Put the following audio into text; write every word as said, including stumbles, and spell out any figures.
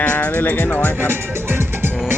เล็กๆน้อยๆครับ อื